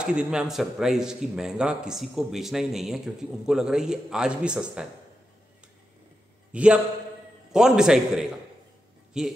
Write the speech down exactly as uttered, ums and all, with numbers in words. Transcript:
के दिन में I am surprise कि महंगा किसी को बेचना ही नहीं है, क्योंकि उनको लग रहा है ये आज भी सस्ता है। ये अब कौन डिसाइड करेगा? ये।